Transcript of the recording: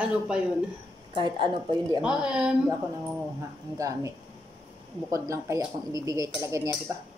Ano pa yun? Kahit ano pa yun, di ako nangunguha ng gamit. Bukod lang kaya kung ibibigay talaga niya, di ba?